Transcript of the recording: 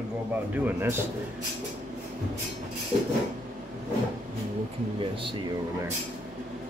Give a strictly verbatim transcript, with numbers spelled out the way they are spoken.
Go about doing this. What can you guys see over there?